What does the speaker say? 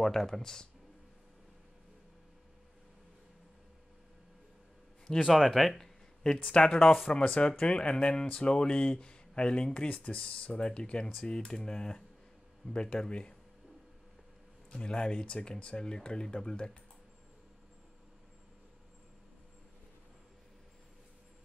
What happens. You saw that, right? It started off from a circle and then slowly I'll increase this so that you can see it in a better way. You'll have 8 seconds. I'll literally double that.